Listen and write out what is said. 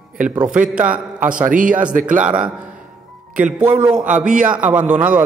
El profeta Azarías declara que el pueblo había abandonado a